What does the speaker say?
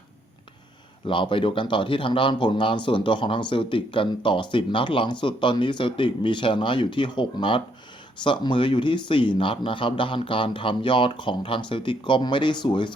เราไปดูกันต่อที่ทางด้านผลงานส่วนตัวของทางเซลติกกันต่อ 10 นัดหลังสุดตอนนี้เซลติกมีชนะอยู่ที่ 6 นัด เสมออยู่ที่ 4 นัดนะครับ ด้านการทำยอดของทางเซลติกก็ไม่ได้สวย